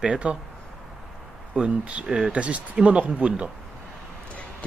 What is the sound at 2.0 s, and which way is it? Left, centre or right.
Speech, centre.